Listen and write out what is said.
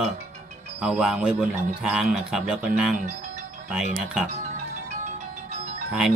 เอาวางไว้บนหลังช้างนะครับ แล้วก็นั่ง ไปนะครับ ท้าย